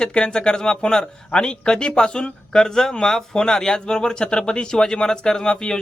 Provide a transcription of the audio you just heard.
शेतकऱ्यांचं कर्ज माफ होणार आणि कधीपासून कर्ज माफ होणार, याचबरोबर छत्रपती शिवाजी महाराज कर्जमाफी योजना.